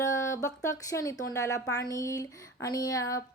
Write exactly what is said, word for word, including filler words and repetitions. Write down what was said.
बघता क्षणी तोंडाला पाणी येईल आणि.